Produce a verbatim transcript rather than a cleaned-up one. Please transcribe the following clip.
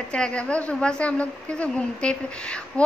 अच्छा लग रहा है। मतलब सुबह से हम लोग कैसे घूमते फिर वो।